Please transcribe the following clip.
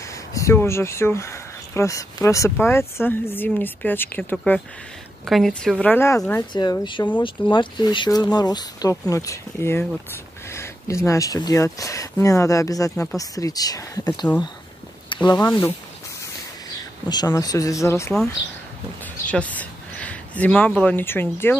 Все уже, все просыпается с зимней спячки. Только конец февраля, знаете, еще может в марте еще мороз топнуть. И вот не знаю, что делать. Мне надо обязательно постричь эту лаванду, потому что она все здесь заросла. Вот сейчас зима была, ничего не делала.